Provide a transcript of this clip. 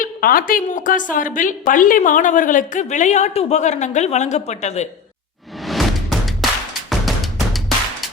அதிமுக சார்பில் பள்ளி மாணவர்களுக்கு விளையாட்டு உபகரணங்கள் வழங்கப்பட்டது.